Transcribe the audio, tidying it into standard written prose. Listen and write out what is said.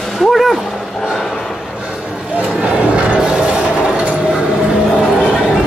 What up?